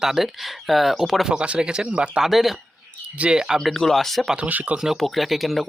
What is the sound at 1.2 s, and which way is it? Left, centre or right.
Speech, right.